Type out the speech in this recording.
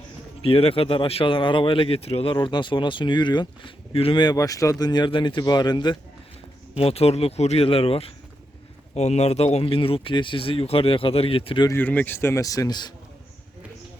Bir yere kadar aşağıdan arabayla getiriyorlar. Oradan sonrasını yürüyorsun. Yürümeye başladığın yerden itibaren de motorlu kuryeler var. Onlar da 10.000 rupiye sizi yukarıya kadar getiriyor yürümek istemezseniz.